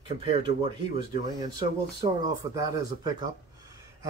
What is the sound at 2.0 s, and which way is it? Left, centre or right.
Speech, centre.